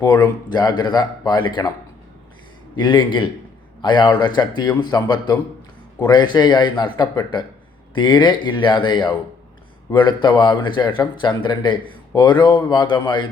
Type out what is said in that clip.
എപ്പോഴും ജാഗ്രത പാലിക്കണം. ഇല്ലെങ്കിൽ അയാളുടെ ശക്തിയും സമ്പത്തും കുറേശ്ശെയായി നഷ്ടപ്പെട്ട് തീരെ ഇല്ലാതെയാവും. വെളുത്ത വാവിന് ശേഷം ചന്ദ്രന്റെ ഓരോ ഭാഗമായി.